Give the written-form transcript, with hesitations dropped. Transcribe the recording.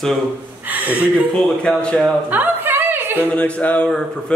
So if we could pull the couch out, spend the next hour.